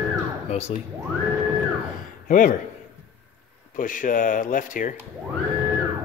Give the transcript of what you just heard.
Mostly. However, push left here.